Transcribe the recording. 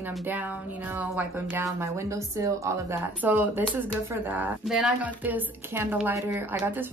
Them down, you know, wipe them down, my windowsill, all of that. So this is good for that. Then I got this candle lighter. I got this.